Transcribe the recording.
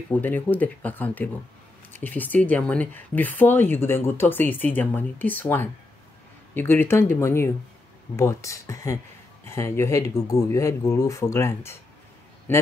People, then they hold the people accountable. If you steal their money, before you go then go talk say you steal their money. This one, you go return the money, but your head go go, your head go roll for ground.